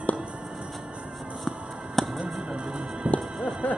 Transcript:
J'ai même vu la.